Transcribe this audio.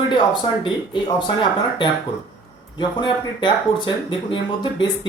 অপশানটি, এই অপশানে আপনারা ট্যাপ করুন। যখনই আপনি ট্যাপ করছেন, দেখুন এর মধ্যে বেশ।